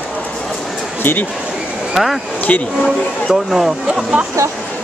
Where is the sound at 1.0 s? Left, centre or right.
Left.